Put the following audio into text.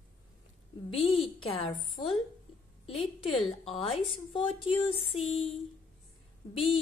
Be careful, little eyes, what you see. Be